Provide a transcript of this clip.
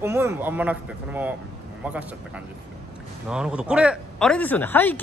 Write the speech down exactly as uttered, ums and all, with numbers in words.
思いもあんまなくて、そのまま任しちゃった感じです。なるほど。これあれですよね、背景。